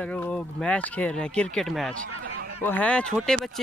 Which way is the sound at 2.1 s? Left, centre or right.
Right.